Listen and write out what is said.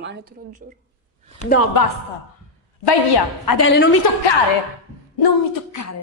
Male, te lo giuro. No, basta. Vai via, Adele, non mi toccare! Non mi toccare.